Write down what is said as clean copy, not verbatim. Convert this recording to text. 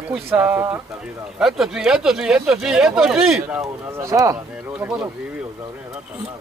Kuć sa... Eto dži, eto dži, eto dži, eto dži! Sa? Slobodom.